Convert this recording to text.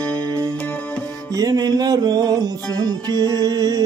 Yeminler olsun ki.